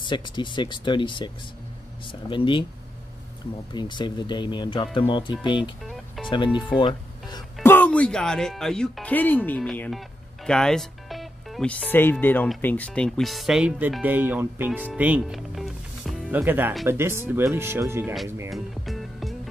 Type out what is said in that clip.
66, 36, 70. Come on, pink, save the day, man. Drop the multi-pink. 74. Boom, we got it. Are you kidding me, man? Guys, we saved it on Pink Stink. We saved the day on Pink Stink. Look at that. But this really shows you guys, man.